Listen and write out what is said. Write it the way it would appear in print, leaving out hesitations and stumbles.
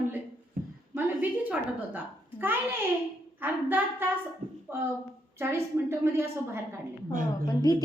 म्हणले, मला भीतीच वाटत होता. काय नाही, अर्धा तास 40 मिनिटामध्ये असं बाहेर काढले. हो, पण भीती.